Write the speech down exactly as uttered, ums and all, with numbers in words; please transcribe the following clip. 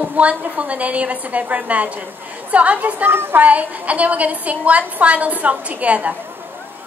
Wonderful than any of us have ever imagined. So I'm just going to pray, and then we're going to sing one final song together.